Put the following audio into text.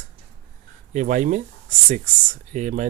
ए Y में 6, ए।